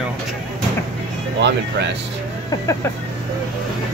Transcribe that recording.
Well, I'm impressed.